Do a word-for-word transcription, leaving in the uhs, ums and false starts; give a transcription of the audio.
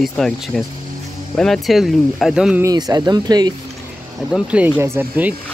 Structure, guys. When I tell you, I don't miss, I don't play, I don't play, guys. I break.